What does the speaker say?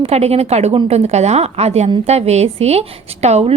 కడిగిన కడుగు ఉంటుంది కదా, అది అంతా వేసి స్టవ్.